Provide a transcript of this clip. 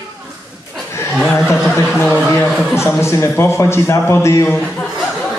No aj táto technológia, toto sa musíme pofotiť na pódiu.